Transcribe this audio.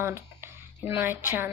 In my channel.